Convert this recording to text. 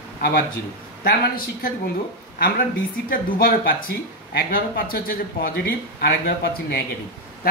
আবার জিরো। তার মানে শিক্ষার্থী বন্ধু, আমরা ডিসিটা দুভাবে পাচ্ছি, একভাবে পাচ্ছি হচ্ছে যে পজিটিভ, আরেকভাবে পাচ্ছি নেগেটিভ।